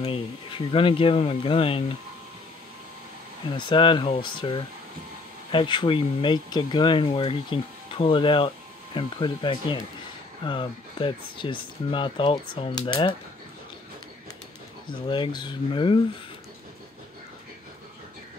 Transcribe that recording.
Me. If you're going to give him a gun and a side holster, actually make a gun where he can pull it out and put it back in. That's just my thoughts on that. His legs move.